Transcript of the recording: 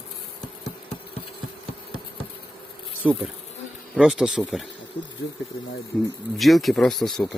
Супер. Просто супер. А тут бджілки тримають. Бджілки просто супер.